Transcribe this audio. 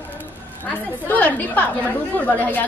Tuh, yang dipak, dukul balik hayang.